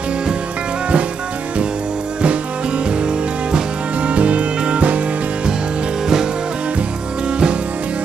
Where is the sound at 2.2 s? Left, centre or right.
Right.